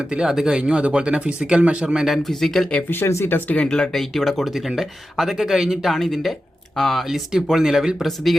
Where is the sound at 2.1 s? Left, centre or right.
Centre.